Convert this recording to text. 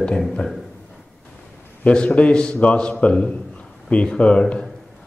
Temple. Yesterday's Gospel we heard.